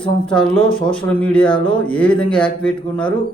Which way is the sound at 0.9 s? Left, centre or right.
Centre.